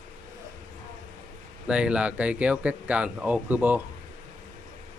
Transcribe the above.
Đây là cây kéo cắt cành Okubo.